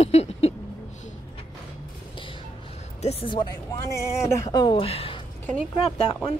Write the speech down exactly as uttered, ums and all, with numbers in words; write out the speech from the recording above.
This is what I wanted. Oh, can you grab that one?